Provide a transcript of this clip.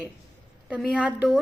तर मी ह्या दोन.